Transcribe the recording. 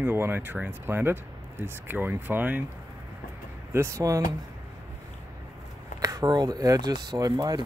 The one I transplanted is going fine. This one, curled edges, so I might have